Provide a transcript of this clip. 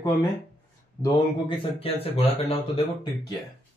हमें दो अंकों की संख्या से गुणा करना हो तो देखो ट्रिक क्या है।